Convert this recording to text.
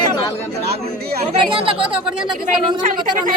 1 గంటలకు పోతే 1 గంటలకు ఇస్తారు, 2 గంటలకు పోతే 2.